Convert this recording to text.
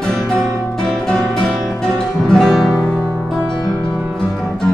(no speech)